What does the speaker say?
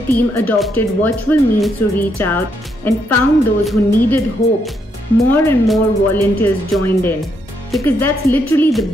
Team adopted virtual means to reach out and found those who needed hope. More and more volunteers joined in, because that's literally the